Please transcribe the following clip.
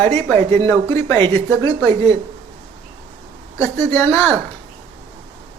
गाडी पाहिजे, नोकरी पाहिजे, सगळे पाहिजे. कसं देणार?